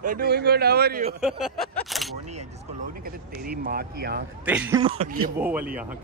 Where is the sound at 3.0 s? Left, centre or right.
Right.